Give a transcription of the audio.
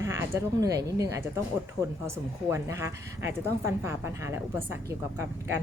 อาจจะต้องเหนื่อยนิดนึงอาจจะต้องอดทนพอสมควรนะคะ อาจจะต้องฟันฝ่าปัญหาและอุปสรรคเกี่ยวกับการ